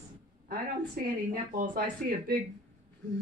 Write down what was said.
I don't see any nipples. I see a big.